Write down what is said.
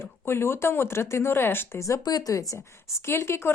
У лютому третину решти. Запитується, скільки